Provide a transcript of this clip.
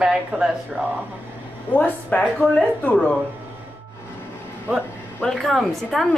Bad cholesterol. What's bad cholesterol? Well, come, sit down.